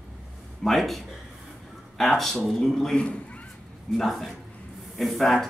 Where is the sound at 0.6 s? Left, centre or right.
Centre.